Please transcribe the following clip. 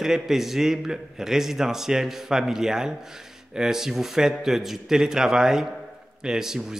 Très paisible, résidentiel, familial. Si vous faites du télétravail, si vous